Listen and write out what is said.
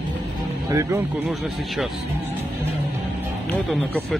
Ребенку нужно сейчас. Вот оно, кафе.